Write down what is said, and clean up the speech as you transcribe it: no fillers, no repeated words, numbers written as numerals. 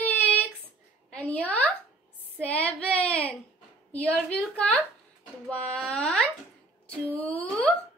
6, and here 7. Here we will count 1, 2,